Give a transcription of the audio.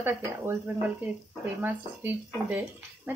पता क्या, वेस्ट बंगाल के एक famous street food है। मैं।